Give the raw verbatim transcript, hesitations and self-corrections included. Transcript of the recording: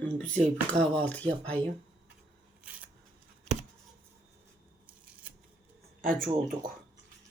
Güzel bir kahvaltı yapayım. Acı olduk.